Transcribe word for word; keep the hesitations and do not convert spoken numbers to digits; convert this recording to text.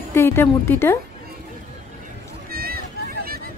এটা মূর্তিটা।